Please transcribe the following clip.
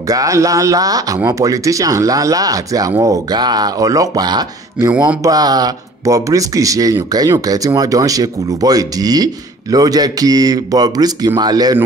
Ọ̀gá ńláńlá, àwọn politician ńláńlá àti àwọn ọ̀gá ọlọ́pàá ni wọ́n bá Bobrisky ṣe yùnkẹ́yùnkẹ́ tí wọ́n jọ ń ṣe kùlùbọ́ ìdí ló jẹ́ kí Bobrisky máa lẹ́nu.